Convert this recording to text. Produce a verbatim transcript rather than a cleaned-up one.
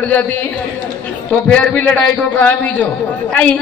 जाती तो फिर भी लड़ाई को काम ही जो। काई।